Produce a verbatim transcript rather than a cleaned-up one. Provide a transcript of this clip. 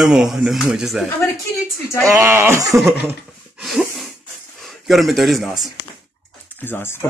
No more, no more, just that. I'm gonna kill you too, David. Oh. You gotta admit that is nice. It's nice.